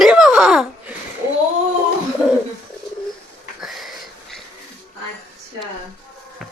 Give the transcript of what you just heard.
বাবা। ও আচ্ছা।